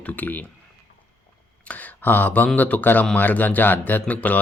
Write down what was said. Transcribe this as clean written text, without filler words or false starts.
तुके. हा अभंग तुकाराम महाराजांच्या आध्यात्मिक.